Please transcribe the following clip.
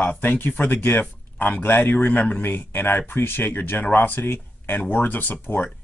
Thank you for the gift. I'm glad you remembered me, and I appreciate your generosity and words of support.